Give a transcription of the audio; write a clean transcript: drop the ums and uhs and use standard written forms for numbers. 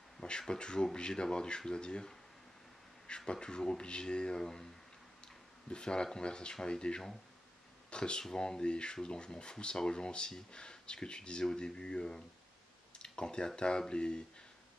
Bah, je suis pas toujours obligé d'avoir des choses à dire. Je suis pas toujours obligé de faire la conversation avec des gens. Très souvent, des choses dont je m'en fous, ça rejoint aussi ce que tu disais au début, quand tu es à table et